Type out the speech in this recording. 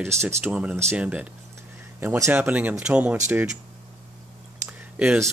Just sits dormant in the sandbed. And what's happening in the tomont stage is